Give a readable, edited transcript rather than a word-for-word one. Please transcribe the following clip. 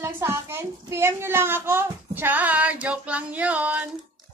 Lang sa akin. PM nyo lang ako. Char, joke lang yon.